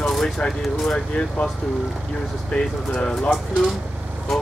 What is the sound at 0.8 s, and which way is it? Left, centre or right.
Speech, left.